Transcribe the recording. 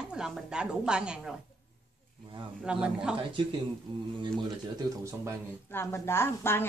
là mình đã đủ 3.000 rồi. Wow. Là mình không tháng trước khi ngày 10 là chị đã tiêu thụ xong 3.000. Là mình đã 3.000.